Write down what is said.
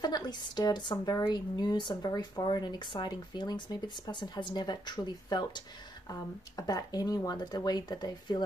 Definitely stirred some very new, some very foreign and exciting feelings. Maybe this person has never truly felt about anyone that the way that they feel.